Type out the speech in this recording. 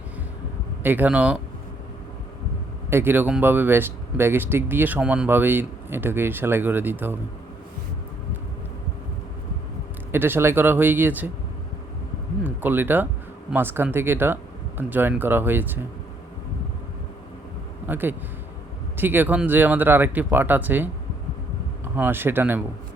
এখানেও একই রকমভাবে ব্যাক স্টিক দিয়ে সমানভাবেই এটাকে সেলাই করে দিতে হবে। এটা সেলাই করা হয়ে গিয়েছে। কল্লিটা মাঝখান থেকে এটা জয়েন করা হয়েছে। ওকে, ঠিক এখন যে আমাদের আরেকটি পার্ট আছে, হ্যাঁ সেটা নেব।